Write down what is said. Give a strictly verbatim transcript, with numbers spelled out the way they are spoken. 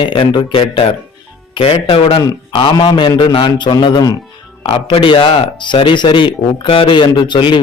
என்று கேட்டார். கேட்டவுடன் ஆமாம் என்று நான் சொன்னதும், அப்படியா, சரி சரி உட்காரு என்று சொல்லி.